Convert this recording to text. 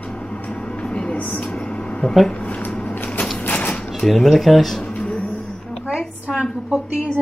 It is. Okay. See you in a minute, guys. Okay, it's time to put these.